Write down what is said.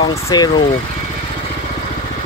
Con xe rù.